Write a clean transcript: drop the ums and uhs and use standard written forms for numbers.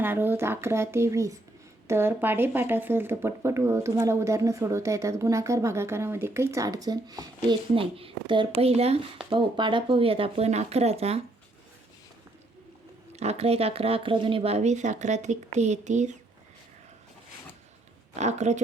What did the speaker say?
आहोत 11 ते 20. तर पाढे पाठ असेल तर पटपट तुम्हाला उदाहरणं सोडवता येतात. गुणाकार भागाकारामध्ये काहीच अडचण येत नाही. तर पहिला पाडा पाहूयात आपण 11चा. 11 1 11, 11 दुणे 22, 11 त्रिक 33, 11.